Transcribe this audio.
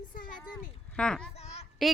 हां. ठीक.